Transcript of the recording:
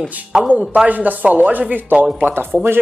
A montagem da sua loja virtual em plataformas de